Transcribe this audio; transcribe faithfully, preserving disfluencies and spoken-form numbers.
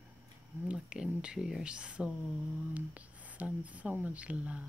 Look into your soul and send so much love.